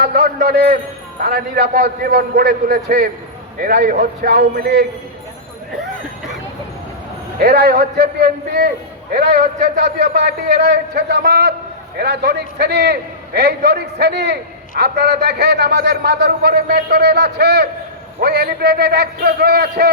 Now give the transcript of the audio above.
লন্ডনে তারা নিরাপদ জীবন গড়ে তুলেছে। এরাই হচ্ছে আওয়ামী লীগ, এরাই হচ্ছে বিএনপি, এরাই হচ্ছে জাতীয় পার্টি, এরাই হচ্ছে জামাত, এরা ধনিক শ্রেণী। এই ধনিক শ্রেণী আপনারা দেখেন, আমাদের মাথার উপরে মেট্রো রেল আছে, ওই এলিভেটেড এক্সপ্রেস হয়ে আছে।